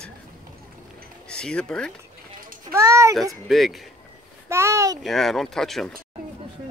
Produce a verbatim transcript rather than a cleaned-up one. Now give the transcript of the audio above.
See the bird? Bird. That's big. Bird. Yeah, don't touch him.